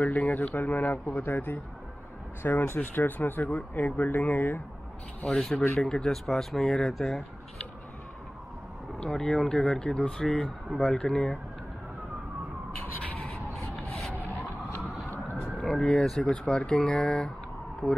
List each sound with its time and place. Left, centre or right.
0.0 s a man's voice: left
5.3 s speech: centre
9.0 s speech: centre
15.5 s vehicle: centre
15.9 s speech: centre